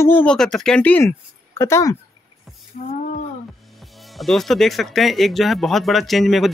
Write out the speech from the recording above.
वो हुआ करता था कैंटीन खत्म। हाँ। दोस्तों देख सकते हैं एक जो है बहुत बड़ा चेंज मेरे को।